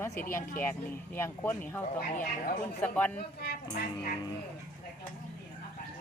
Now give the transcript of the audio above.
เฮาสิเลี้ยงแขกนี่เลี้ยงคนนี่เฮาต้องเลี้ยงบุญคุณซะก่อน อืม